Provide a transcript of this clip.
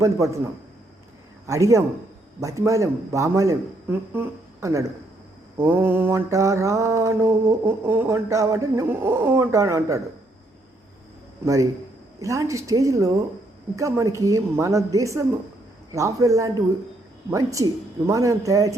ఇబ్బంది పడుతున్నాం. అడిగాము, బతిమాలాం, బామాలాం, అన్నాడు. ఓ అంటారా నువ్వు, ఊ అంటావంటే నువ్వు ఊ అంటాను అంటాడు. మరి ఇలాంటి స్టేజ్లో ఇంకా మనకి మన దేశం రాఫెల్ లాంటి మంచి విమానాన్ని తయారు.